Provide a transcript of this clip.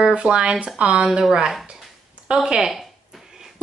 Curved lines on the right. Okay.